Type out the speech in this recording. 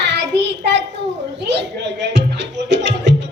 आधी तर तुली. काय बोलतो?